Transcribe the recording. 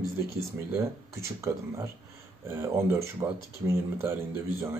Bizdeki ismiyle Küçük Kadınlar. 14 Şubat 2020 tarihinde vizyona